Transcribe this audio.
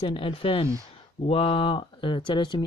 2300.